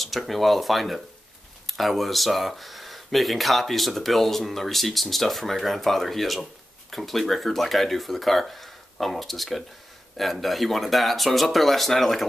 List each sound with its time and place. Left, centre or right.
0.0 s speech: centre